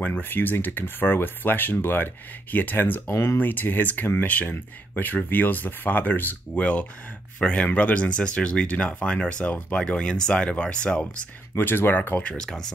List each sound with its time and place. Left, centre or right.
0.0 s speech: left; by 11.2 s centre
11.5 s speech: left
12.2 s speech: centre